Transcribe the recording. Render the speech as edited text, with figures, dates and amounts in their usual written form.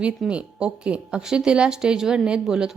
With me, okay? अक्षय तिला स्टेजवर नेत बोलत.